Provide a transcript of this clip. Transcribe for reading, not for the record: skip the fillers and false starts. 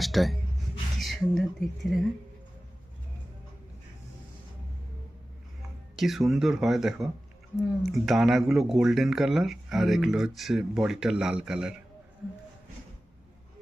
গাছটায়। কি সুন্দর দেখতে দেখো। কি সুন্দর হয় দেখো, দানাগুলো গোল্ডেন কালার আর এগুলো হচ্ছে বডিটা লাল কালার।